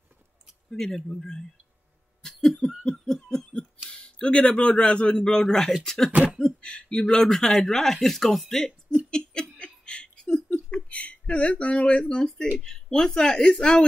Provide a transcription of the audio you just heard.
Go get that blow dryer. Go get that blow dryer so we can blow dry it. You blow dry dry, it's gonna stick. Cause that's the only way it's gonna stick. One side, it's always.